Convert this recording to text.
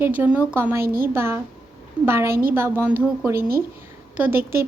জন্য কমাইনি বা বাড়াইনি বা বন্ধও করিনি। তো দেখতেই।